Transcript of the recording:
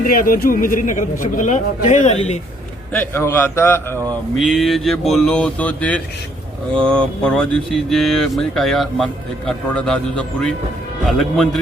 यादवांची उमेदवारी नगराध्यक्षपदाला जाहीर झालेली आहे. नाही, बघा, आता मी जे बोललो होतो ते परवा दिवशी जे म्हणजे काही एक आठवडा 10 दिवसापूर्वी पालकमंत्री.